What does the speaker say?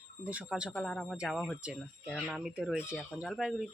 কিন্তু সকাল সকাল আর আমার যাওয়া হচ্ছে না, কেননা আমি তো রয়েছি এখন জলপাইগুড়ি।